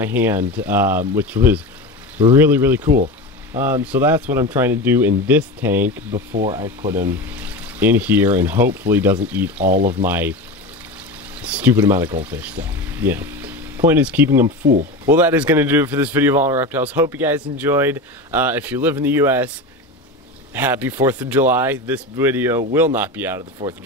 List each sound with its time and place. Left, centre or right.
0.0 s speech: centre
11.4 s speech: centre
14.6 s speech: right
15.0 s speech: centre
20.5 s speech: centre